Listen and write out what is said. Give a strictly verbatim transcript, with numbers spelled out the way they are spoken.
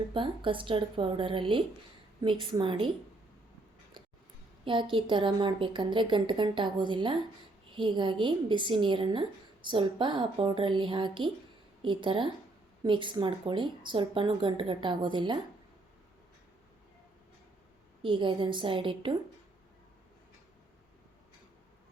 ಸ್ವಲ್ಪ custard ಪೌಡರಲ್ಲಿ mix ಮಾಡಿ. ಯಾಕೆ ಈ ಥರ ಮಾಡಬೇಕಂದ್ರೆ ಗಂಟು ಗಂಟಾಗೋದಿಲ್ಲ. ಹೀಗಾಗಿ ಬಿಸಿ ನೀರನ್ನು ಸ್ವಲ್ಪ ಆ ಪೌಡ್ರಲ್ಲಿ ಹಾಕಿ ಈ ಥರ ಮಿಕ್ಸ್ ಮಾಡ್ಕೊಳ್ಳಿ. ಸ್ವಲ್ಪನೂ ಗಂಟು ಗಂಟಾಗೋದಿಲ್ಲ. ಈಗ ಇದನ್ನು ಸೈಡಿಟ್ಟು.